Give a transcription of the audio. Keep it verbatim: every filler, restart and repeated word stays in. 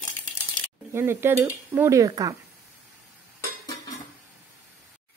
എന്നിട്ടത് മൂടി വെക്കാം.